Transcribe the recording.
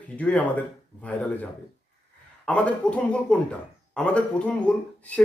ভিডিওই আমাদের ভাইরালে যাবে। আমাদের প্রথম ভুল কোনটা? আমাদের প্রথম ভুল সে